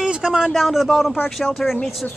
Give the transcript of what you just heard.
Please come on down to the Baldwin Park Shelter and meet